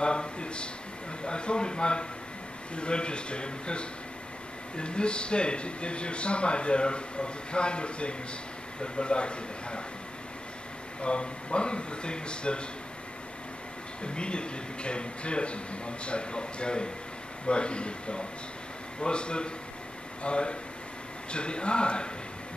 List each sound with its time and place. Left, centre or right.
0.0 s speech: left
11.0 s speech: left
14.0 s speech: left